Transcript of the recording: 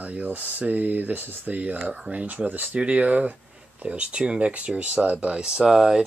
You'll see this is the arrangement of the studio. There's two mixers side by side.